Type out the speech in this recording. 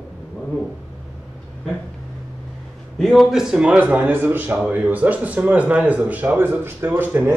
0, 0. I ovde se moja znanja završavaju. Zašto se moja znanja završavaju? Zato što ja uopšte ne